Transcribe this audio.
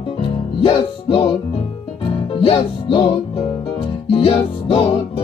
Yes, Lord. Yes, Lord. Yes, Lord.